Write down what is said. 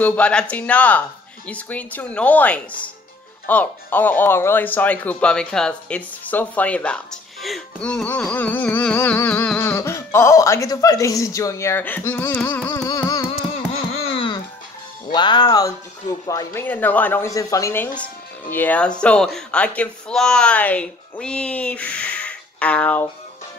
Koopa, that's enough. You scream too noise. Oh, really sorry, Koopa, because it's so funny about. Oh, I get to find things, Junior. Wow, Koopa, you making it know I don't say funny things? Yeah, so I can fly. Wee. Ow.